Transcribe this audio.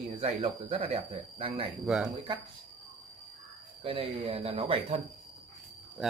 Dày lộc rất là đẹp rồi, đang nảy mới cắt. Cây này là nó 7 thân.